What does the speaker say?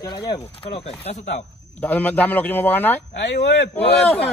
Yo la llevo. ¿Qué es lo que? ¿Estás asustado? Dame lo que yo me voy a ganar. Ahí, güey, pues.